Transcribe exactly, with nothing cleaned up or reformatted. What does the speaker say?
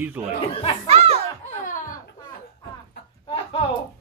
Easily. Oh.